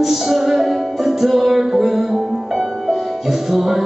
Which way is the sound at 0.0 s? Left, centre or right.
Centre.